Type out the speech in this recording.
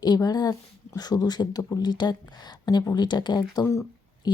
এবার আর শুধু সেদ্ধ পুলিটা মানে পুলিটাকে একদম।